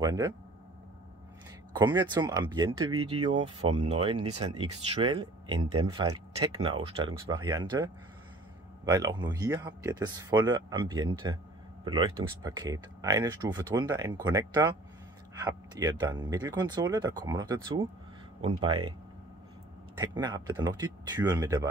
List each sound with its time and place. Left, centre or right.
0.0 s speech: centre
1.7 s speech: centre
3.6 s speech: right
3.9 s speech: centre
8.9 s speech: centre
20.0 s speech: centre